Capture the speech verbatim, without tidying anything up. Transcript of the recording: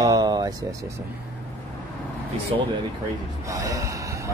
Oh, I see, I see, I see. If he sold it, that'd be crazy. Just buy it.